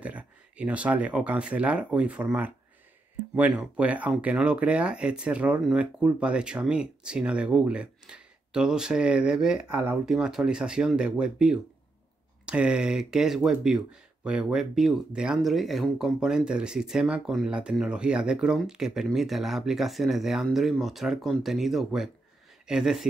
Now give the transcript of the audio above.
Y nos sale o cancelar o informar. Bueno, pues aunque no lo creas, este error no es culpa de Xiaomi, sino de Google. Todo se debe a la última actualización de WebView. ¿Qué es WebView? Pues WebView de Android es un componente del sistema con la tecnología de Chrome que permite a las aplicaciones de Android mostrar contenido web. Es decir,